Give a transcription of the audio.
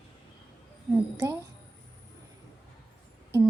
ಮತ್ತು.